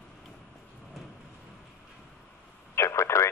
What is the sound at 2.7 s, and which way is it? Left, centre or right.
Radio, left.